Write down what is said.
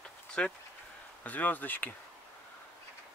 В цепь звездочки.